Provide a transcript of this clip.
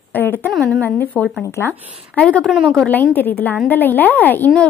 எடுத்து நம்ம வந்து ஃபோல்ட் பண்ணிக்கலாம். அதுக்கப்புறம் நமக்கு ஒரு லைன் தெரியுதுல, அந்த லைனில் இன்னொரு